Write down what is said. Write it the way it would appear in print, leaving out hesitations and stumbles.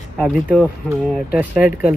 अभी तो test ride कर।